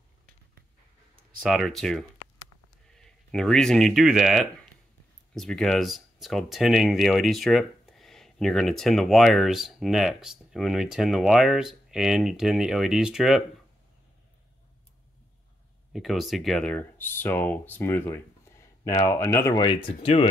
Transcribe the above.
Solder two. And the reason you do that is because it's called tinning the LED strip, and you're going to tin the wires next. And when we tin the wires and you tin the LED strip, it goes together so smoothly. Now, another way to do